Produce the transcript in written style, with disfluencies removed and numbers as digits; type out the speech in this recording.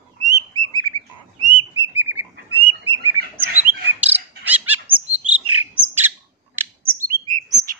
(no speech)